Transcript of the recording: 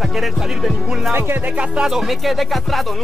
A querer salir de ningún lado. Me quedé castrado, me quedé castrado.